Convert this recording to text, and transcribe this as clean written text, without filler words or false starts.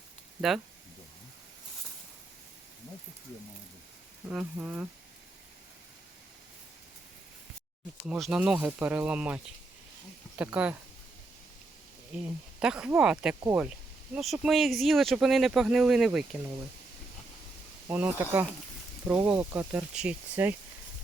Да? Да. Бачиш, я молодець. Ага. Можна ноги переламати. Така. Та хвате, Коль. Ну, щоб ми їх з'їли, щоб вони не погнили, не викинули. Воно така проволока торчить. Цей.